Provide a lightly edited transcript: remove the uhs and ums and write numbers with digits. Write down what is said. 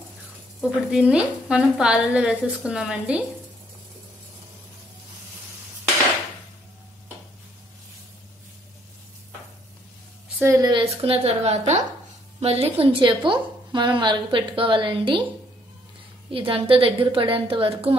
ఇప్పుడు దీన్ని మనం పాలల్లో వేసేసుకుందామండి. సో ఇలా వేసుకున్న తర్వాత మళ్ళీ కొంచెంసేపు మనం మరగపెట్టుకోవాలండి. ఇదంతా దగ్గర పడేంత వరకు.